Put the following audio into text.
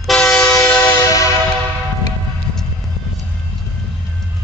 (no speech)